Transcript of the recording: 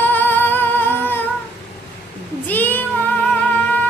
जीवन।